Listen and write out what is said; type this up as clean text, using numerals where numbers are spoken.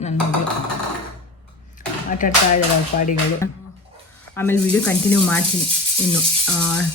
ನನ್ನ ಮಗಳು ಆಟಾಡ್ತಾ ಇದ್ದಾರೆ ಅವ್ರ ಪಾಡಿಗಳು. ಆಮೇಲೆ ವಿಡಿಯೋ ಕಂಟಿನ್ಯೂ ಮಾಡ್ತೀನಿ ಇನ್ನು.